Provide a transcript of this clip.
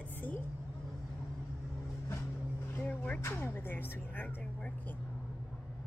See? They're working over there, sweetheart. They're working.